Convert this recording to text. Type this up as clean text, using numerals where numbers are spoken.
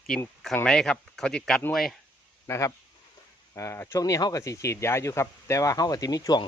กินข้างในครับ เขาจะกัดหน่วย นะครับ ช่วงนี้เขาก็สิฉีดยาอยู่ครับ แต่ว่าเขาก็สิมีช่วง